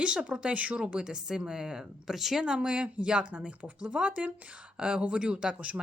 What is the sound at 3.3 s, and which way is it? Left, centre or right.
A woman's voice, right.